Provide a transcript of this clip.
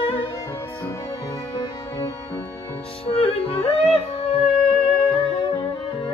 Schön.